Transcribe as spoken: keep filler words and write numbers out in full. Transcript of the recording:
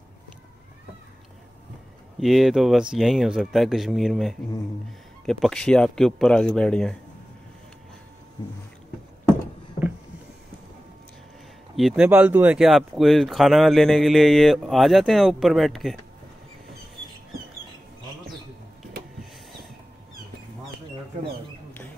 ये तो बस यही हो सकता है कश्मीर में कि पक्षी आपके ऊपर आके बैठ जाएं। ये इतने पालतू हैं कि आपको खाना लेने के लिए ये आ जाते हैं ऊपर बैठ के।